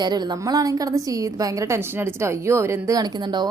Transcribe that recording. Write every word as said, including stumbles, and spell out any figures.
നമ്മളാണെങ്കിൽ കിടന്ന് ചീ ഭയങ്കര ടെൻഷൻ അടിച്ചിട്ട് അയ്യോ അവരെന്ത് കാണിക്കുന്നുണ്ടാവോ.